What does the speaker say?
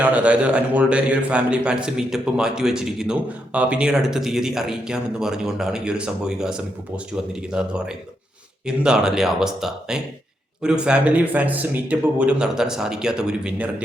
അതായത് അനുമോളുടെ ഈ ഒരു family fans meetup മാറ്റി വെച്ചിരിക്കുന്നു, പിന്നീട് അടുത്ത തീയതി അറിയിക്കാമെന്ന് പറഞ്ഞുകൊണ്ടാണ് ഈ ഒരു സംഭവ വികാസം ഇപ്പോൾ പോസ്റ്റ് വന്നിരിക്കുന്നതെന്ന് പറയുന്നത്. എന്താണല്ലേ അവസ്ഥ? ഒരു family fans meetup പോലും നടത്താൻ സാധിക്കാത്ത ഒരു വിന്നറിന്റെ